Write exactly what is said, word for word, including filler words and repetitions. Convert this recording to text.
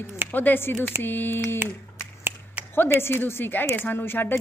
ہو دیسی دوسی، ہو دیسی دوسی کہہ کے سانوں چھڈ۔